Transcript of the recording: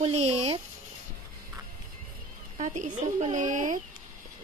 Kulit. Ate is so kulit.